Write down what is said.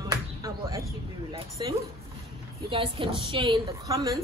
I will actually be relaxing. You guys can share in the comments.